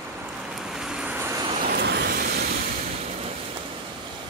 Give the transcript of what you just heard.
(no speech)